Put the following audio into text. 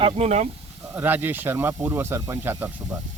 આપનું નામ? રાજેશ શર્મા, પૂર્વ સરપંચ, આતરસુબા.